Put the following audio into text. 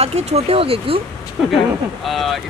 आंखें छोटे हो गए क्यों?